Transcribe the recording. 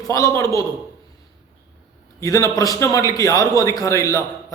Follow ಮಾಡ್ಬೋದು. ಇದನ್ನು ಪ್ರಶ್ನೆ ಮಾಡಲಿಕ್ಕೆ ಯಾರಿಗೂ ಅಧಿಕಾರ ಇಲ್ಲ.